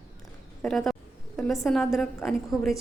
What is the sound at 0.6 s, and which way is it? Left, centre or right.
A woman's voice, centre.